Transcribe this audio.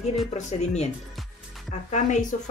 El procedimiento. Acá me hizo